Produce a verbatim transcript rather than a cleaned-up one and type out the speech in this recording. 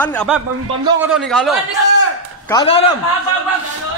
अबे बंदों को तो निकालो। कहाँ जा रहा?